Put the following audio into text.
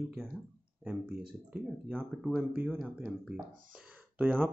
क्या है, MPa से, ठीक है। यहाँ पे 2 MPa और यहाँ पे MPa। तो यहाँ।